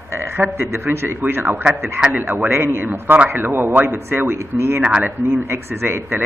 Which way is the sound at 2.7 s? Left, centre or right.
Right.